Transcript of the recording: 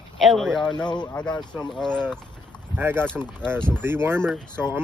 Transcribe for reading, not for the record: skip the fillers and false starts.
And so y'all know I got some dewormer, so I'm